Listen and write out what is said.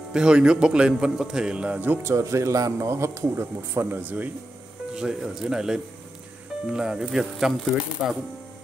Cái hơi nước bốc lên vẫn có thể là giúp cho rễ lan nó hấp thụ được một phần ở dưới rễ ở dưới này lên. Nên là cái việc chăm tưới chúng ta cũng